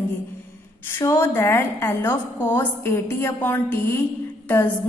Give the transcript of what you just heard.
Show that L of cos at upon t does